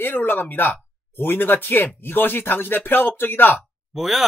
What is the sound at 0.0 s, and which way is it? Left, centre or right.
Speech, left.